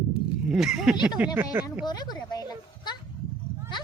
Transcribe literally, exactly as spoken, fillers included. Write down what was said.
ढोले ढोले बैला आणि गोरे गोरे बैला का? हा?